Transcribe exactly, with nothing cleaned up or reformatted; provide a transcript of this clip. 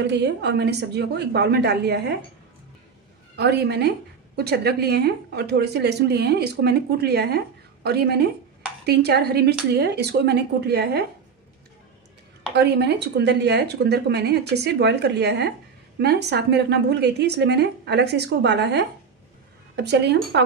गई है और मैंने सब्जियों को एक बाउल में डाल लिया है। और ये मैंने कुछ अदरक लिए हैं और थोड़े से लहसुन लिए हैं, इसको मैंने कूट लिया है। और ये मैंने तीन चार हरी मिर्च ली है, इसको मैंने कूट लिया है। और ये मैंने चुकंदर लिया है, चुकंदर को मैंने अच्छे से बॉईल कर लिया है। मैं साथ में रखना भूल गई थी, इसलिए मैंने अलग से इसको उबाला है। अब चलिए हम पाव।